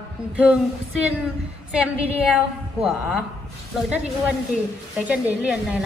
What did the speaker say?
Thường xuyên xem video của Nội thất Hữu Huân thì cái chân đế liền này.